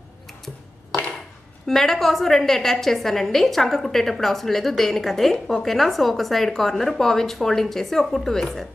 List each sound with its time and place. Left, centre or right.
1.7 s a woman's voice: centre